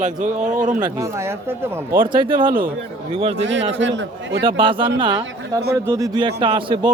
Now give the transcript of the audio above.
লাগছে, ওরম নাকি? ওর চাইতে ভালো। ভিউয়ার্স দেখলেন, আসলে ওটা বাজার না, তারপরে যদি দুই একটা আসে বড়।